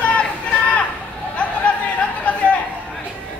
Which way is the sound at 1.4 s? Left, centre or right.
Left.